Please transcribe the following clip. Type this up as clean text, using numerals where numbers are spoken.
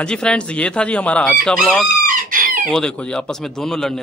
हाँ जी फ्रेंड्स, ये था जी हमारा आज का व्लॉग। वो देखो जी, आपस में दोनों लड़ने।